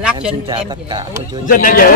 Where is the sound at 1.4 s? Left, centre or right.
Left.